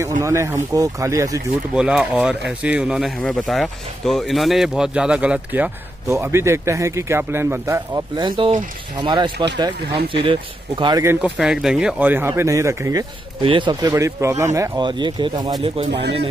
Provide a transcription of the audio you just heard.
उन्होंने हमको खाली ऐसे झूठ बोला और ऐसे ही उन्होंने हमें बताया, तो इन्होंने ये बहुत ज़्यादा गलत किया। तो अभी देखते हैं कि क्या प्लान बनता है। और प्लान तो हमारा स्पष्ट है कि हम सीधे उखाड़ के इनको फेंक देंगे और यहाँ पे नहीं रखेंगे। तो ये सबसे बड़ी प्रॉब्लम है और ये खेत हमारे लिए कोई मायने नहीं।